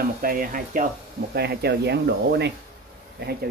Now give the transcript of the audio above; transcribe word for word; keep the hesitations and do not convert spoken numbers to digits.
Một cây hai châu, một cây hai châu dáng đổ này, cây hai châu.